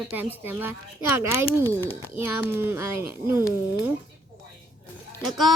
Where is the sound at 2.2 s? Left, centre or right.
Centre.